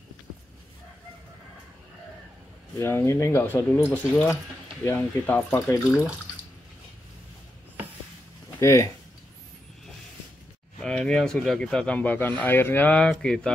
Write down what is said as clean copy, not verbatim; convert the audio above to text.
Yang ini nggak usah dulu bos gua, yang kita pakai dulu. Oke. Nah, ini yang sudah kita tambahkan airnya, kita